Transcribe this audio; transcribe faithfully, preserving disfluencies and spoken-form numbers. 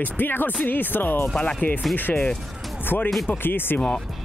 Spina col sinistro, palla che finisce fuori di pochissimo.